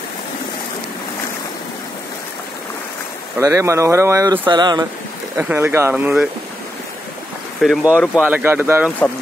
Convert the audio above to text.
വളരെ മനോഹരമായ ഒരു സ്ഥലമാണ് നിങ്ങൾ കാണുന്നത്. പെരുമ്പാവൂർ പാലക്കാട്ടുതാഴം സബ്.